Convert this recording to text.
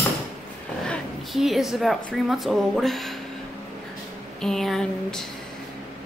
He is about 3 months old, and